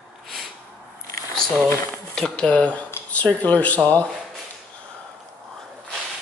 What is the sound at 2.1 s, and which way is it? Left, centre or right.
Speech, centre.